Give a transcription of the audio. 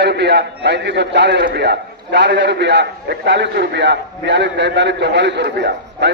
रुपया, 3500, 4000 रुपया, 4000 रुपया, 4100 रुपया, 42, 43, 4400 रुपया।